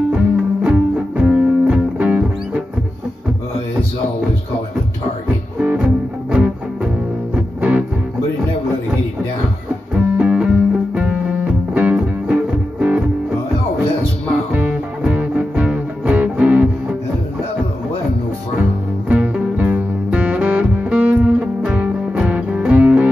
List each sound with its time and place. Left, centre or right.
0.1 s music: centre
5.6 s music: right
9.9 s music: centre
14.5 s music: right
19.0 s music: centre